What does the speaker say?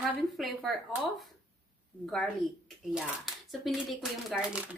Having flavor of garlic. Yeah. So, pinili ko yung garlic.